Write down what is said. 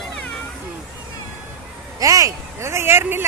ஏய், ஏறி நில்ல.